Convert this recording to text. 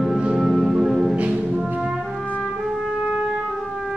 (no speech)